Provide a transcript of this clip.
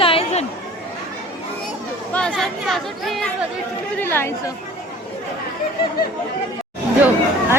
Line છે ને પાછળ પાછળ ઠેઠ બધે એટલી બધી લાઈન છે. જો આ.